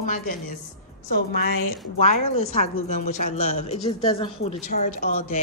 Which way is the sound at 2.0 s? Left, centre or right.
Left.